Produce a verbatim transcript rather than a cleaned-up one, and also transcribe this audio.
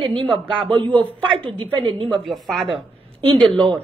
The name of God, but you will fight to defend the name of your father in the Lord.